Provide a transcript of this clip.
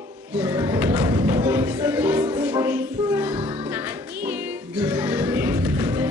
Can't hear you.